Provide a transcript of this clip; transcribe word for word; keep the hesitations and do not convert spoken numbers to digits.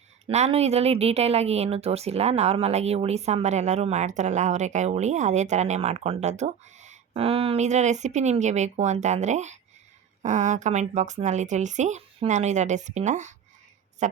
ನಾನು ಇದರಲ್ಲಿ ಡೀಟೇಲಾಗಿ ಏನೂ ತೋರಿಸಿಲ್ಲ. ನಾರ್ಮಲಾಗಿ ಹುಳಿ ಸಾಂಬಾರು ಎಲ್ಲರೂ ಮಾಡ್ತಾರಲ್ಲ ಅವರೆಕಾಯಿ ಹುಳಿ, ಅದೇ ಥರನೇ ಮಾಡ್ಕೊಂಡಿರೋದು. ಇದರ ರೆಸಿಪಿ ನಿಮಗೆ ಬೇಕು ಅಂತ ಅಂದರೆ ಕಮೆಂಟ್ ಬಾಕ್ಸ್ನಲ್ಲಿ ತಿಳಿಸಿ, ನಾನು ಇದರ ರೆಸಿಪಿನ.